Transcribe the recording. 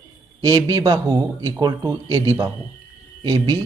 AB বাহু equal to এডি বাহু, AB.